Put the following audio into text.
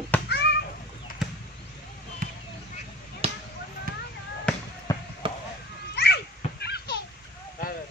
Đây.